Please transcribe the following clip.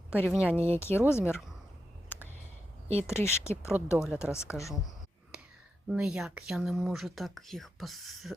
Порівняння, який розмір. І трішки про догляд розкажу. Ніяк я не можу так їх.